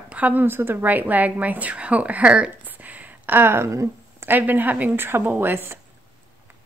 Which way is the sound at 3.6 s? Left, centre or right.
Right.